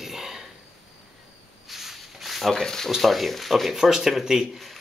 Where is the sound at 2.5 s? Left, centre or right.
Centre.